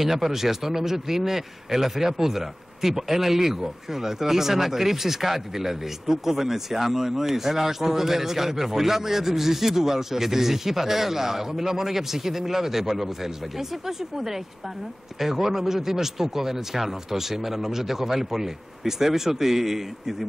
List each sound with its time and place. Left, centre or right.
0.0 s speech: centre